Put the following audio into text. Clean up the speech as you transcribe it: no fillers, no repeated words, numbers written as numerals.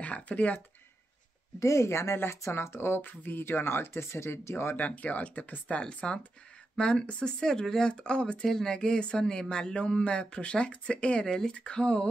Her. Fordi at det er gjerne lett sånn at å, på videoene alt er så ryddig og ordentlig og alt er på stell, sant? Men så ser du det at av og til når jeg er sånn i mellomprosjekt, så er det litt kaos.